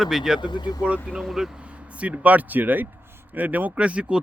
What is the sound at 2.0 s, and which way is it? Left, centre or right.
Speech, right.